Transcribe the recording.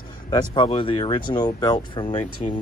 That's probably the original belt from